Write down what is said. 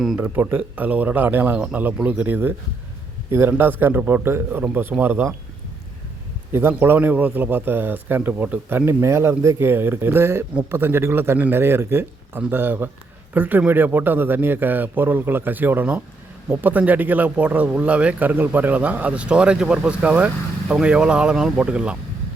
Report அதில் ஒரு இடம் அடையாளம் நல்லா புழு தெரியுது. இது ரெண்டாவது ஸ்கேன் ரிப்போர்ட்டு, ரொம்ப சுமார் தான். இதுதான் குளவனிபுரத்தில் பார்த்த ஸ்கேன் ரிப்போர்ட்டு. தண்ணி மேலேருந்தே இருக்குது. இது 35 அடிக்குள்ளே தண்ணி நிறைய இருக்குது. அந்த ஃபில்ட்ரு மீடியா போட்டு அந்த தண்ணியை போர்வெல்குள்ளே கசிய விடணும். 35 அடிக்குள்ளே போடுறது ஃபுல்லாகவே கருங்கல் பாறையில் தான். அது ஸ்டோரேஜ் பர்பஸ்க்காக அவங்க எவ்வளோ ஆழனாலும் போட்டுக்கலாம்.